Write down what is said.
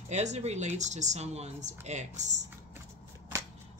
As it relates to someone's ex,